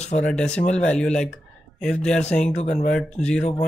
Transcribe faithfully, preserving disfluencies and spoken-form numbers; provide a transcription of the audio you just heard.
For a decimal value, like if they are saying to convert zero.